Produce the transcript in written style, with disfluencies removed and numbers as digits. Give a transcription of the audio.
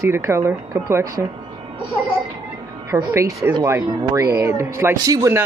See the color, complexion? Her face is like red. It's like she would not.